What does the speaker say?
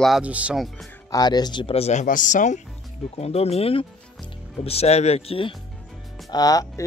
Lados são áreas de preservação do condomínio. Observe aqui a